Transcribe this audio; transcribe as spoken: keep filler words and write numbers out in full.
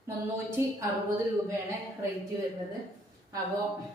മുന്നൂറ്റി അറുപത് രൂപയാണ് റേറ്റ് വരുന്നത്. അപ്പോൾ.